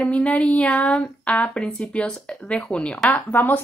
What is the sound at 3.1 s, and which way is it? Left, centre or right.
Speech, left.